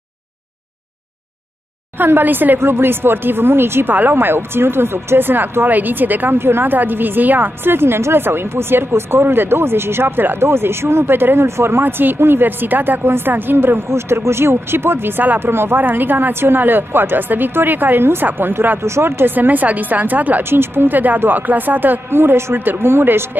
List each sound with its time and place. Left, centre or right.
2.0 s a woman's voice: right
2.6 s a woman's voice: right
6.3 s a woman's voice: right
11.8 s a woman's voice: right
13.8 s a woman's voice: right
15.8 s a woman's voice: right
18.8 s speech: right
19.3 s speech: right
20.4 s a woman's voice: right
22.1 s a woman's voice: right